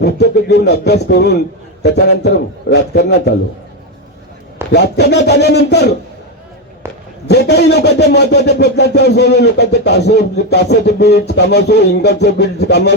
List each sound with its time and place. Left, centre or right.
0.0 s speech: left
4.7 s speech: left
6.8 s a sound: centre
7.3 s speech: left